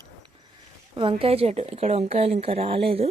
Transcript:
వంకాయ చెట్టు, ఇక్కడ వంకాయలు ఇంకా రాలేదు.